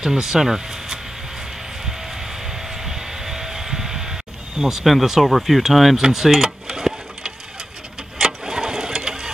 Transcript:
In the center. I'm gonna spin this over a few times and see.